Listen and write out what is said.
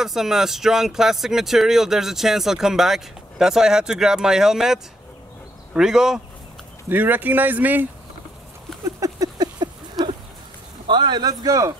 Some strong plastic material, there's a chance I'll come back. That's why I had to grab my helmet. Rigo, do you recognize me? All right, let's go.